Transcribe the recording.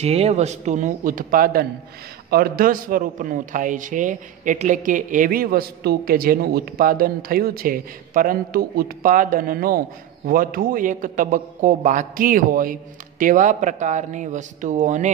જે વસ્તુનું ઉત્પાદન અર્ધ સ્વરૂપનું થાય છે, એટલે કે એવી વસ્તુ કે જેનું ઉત્પાદન થયું છે પરંતુ ઉત્પાદનનો વધુ એક તબક્કો બાકી હોય, તેવા પ્રકારની વસ્તુઓને.